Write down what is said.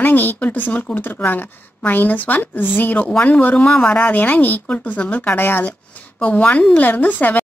இங்கே equal to simple கொடுத்துருக்குறாங்க. -1 0 1 வருமா? வராது. ஏன்னா இங்கே equal to simple கிடையாது. இப்போ 1லேருந்து 7.